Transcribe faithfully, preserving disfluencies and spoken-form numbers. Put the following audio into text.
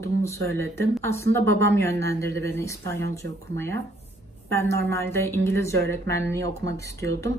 Olduğumu söyledim. Aslında babam yönlendirdi beni İspanyolca okumaya. Ben normalde İngilizce öğretmenliği okumak istiyordum.